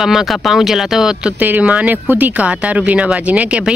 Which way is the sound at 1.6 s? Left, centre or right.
Right.